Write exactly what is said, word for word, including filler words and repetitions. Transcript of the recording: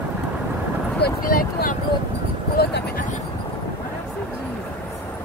But feel like you want to blow, blow up.